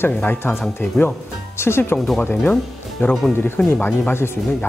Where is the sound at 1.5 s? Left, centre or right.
Left.